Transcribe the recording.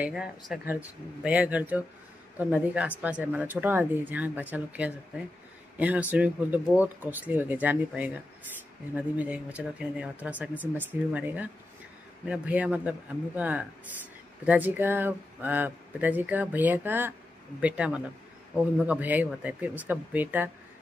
उसका घर, भैया घर जो तो नदी का आसपास है, मतलब छोटा नदी है जहाँ बच्चा लोग खेल सकते हैं। यहाँ का स्विमिंग पूल तो बहुत कॉस्टली हो गया, जा नहीं पाएगा। नदी में जाएगा, बच्चा लोग खेलने जाएगा और थोड़ा सा से मछली भी मारेगा। मेरा भैया मतलब हम लोग का पिताजी का भैया का बेटा, मतलब वो हम लोग का भैया ही होता है। फिर उसका बेटा।